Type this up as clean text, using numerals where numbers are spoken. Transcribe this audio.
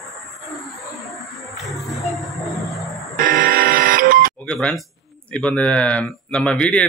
Okay friends, இப்போ இந்த நம்ம வீடியோ.